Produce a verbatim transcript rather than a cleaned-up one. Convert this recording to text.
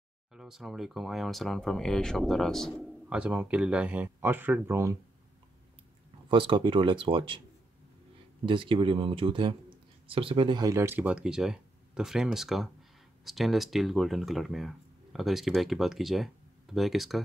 Hello अस्सलाम वालेकुम, I am Arsalan from A I Shop Daraz. आज हम आपके लिए लाए हैं Oxford brown first copy Rolex watch, जिसकी वीडियो में मौजूद है। सबसे पहले हाईलाइट्स की बात की जाए तो फ्रेम इसका stainless steel golden colour में है। अगर इसकी बैक की बात की जाए तो बैक इसका।